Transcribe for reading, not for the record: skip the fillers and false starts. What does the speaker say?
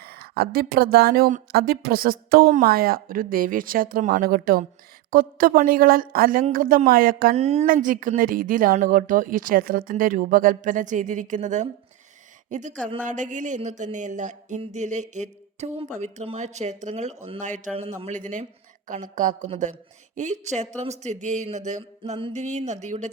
അതിപ്രധാനവും അതിപ്രശസ്തവുമായ ഒരു ദേവീക്ഷേത്രമാണ് കേട്ടോ. കൊത്തുപണികളാൽ അലങ്കൃതമായ കണ്ണഞ്ചിക്കുന്ന രീതിയിലാണ് കേട്ടോ ഈ ക്ഷേത്രത്തിന്റെ രൂപകൽപ്പന ചെയ്തിരിക്കുന്നത്. ഇത് കർണാടകയിലെ എന്ന് തന്നെയല്ല, ഇന്ത്യയിലെ ഏറ്റവും പവിത്രമായ ക്ഷേത്രങ്ങൾ ഒന്നായിട്ടാണ് നമ്മളിതിനെ കണക്കാക്കുന്നത്. ഈ ക്ഷേത്രം സ്ഥിതി ചെയ്യുന്നത് നന്ദിനി നദിയുടെ